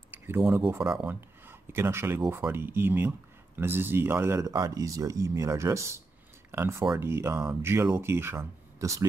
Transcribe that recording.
If you don't want to go for that one, you can actually go for the email. And as you see, all you got to add is your email address. And for the geolocation, just